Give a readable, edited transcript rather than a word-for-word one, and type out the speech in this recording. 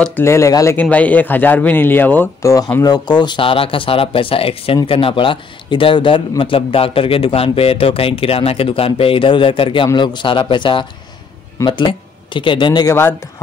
ले लेगा, लेकिन भाई 1000 भी नहीं लिया वो। तो हम लोग को सारा का सारा पैसा एक्सचेंज करना पड़ा इधर उधर, मतलब डॉक्टर के दुकान पे तो कहीं किराना के दुकान पे, इधर उधर करके हम लोग सारा पैसा मतलब ठीक है देने के बाद।